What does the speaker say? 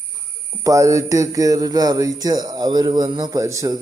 Palliative കെയറിൽ അറിയിച്ച് അവർ വന്ന് പരിശോധിക്കും.